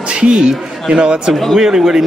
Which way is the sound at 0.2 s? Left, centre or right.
Right.